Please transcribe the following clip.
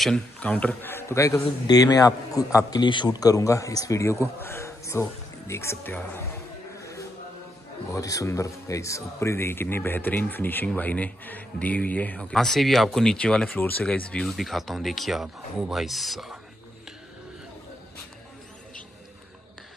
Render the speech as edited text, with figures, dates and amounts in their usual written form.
Counter. तो guys day में आपको आपके लिए शूट करूंगा इस वीडियो को। सो देख सकते हो आप, बहुत ही सुंदर गाइस। ऊपर ही देखिए कितनी बेहतरीन फिनिशिंग भाई ने दी हुई है। यहाँ से भी आपको नीचे वाले फ्लोर से गाइस व्यूज़ दिखाता हूँ, देखिए आप। ओ भाई साहब।